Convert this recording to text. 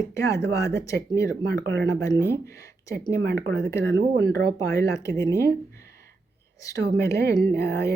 ಅದಕ್ಕೆ ಹದವಾದ ಚಟ್ನಿ ಮಾಡ್ಕೊಳ್ಳೋಣ ಬನ್ನಿ. ಚಟ್ನಿ ಮಾಡ್ಕೊಳ್ಳೋದಕ್ಕೆ ನಾನು ಒಂದು ಡ್ರಾಪ್ ಆಯಿಲ್ ಹಾಕಿದ್ದೀನಿ. ಸ್ಟವ್ ಮೇಲೆ ಎಣ್ಣೆ.